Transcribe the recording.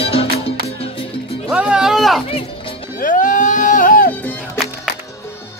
Allora!